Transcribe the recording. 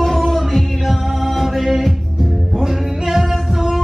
നിലാവേ. പുണ്യറസൂ.